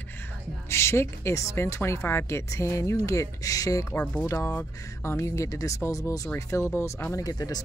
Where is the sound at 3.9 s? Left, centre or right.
Left.